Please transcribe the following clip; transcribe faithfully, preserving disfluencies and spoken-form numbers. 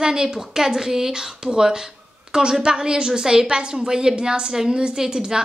Années pour cadrer, pour... Euh, quand je parlais, je savais pas si on voyait bien, si la luminosité était bien.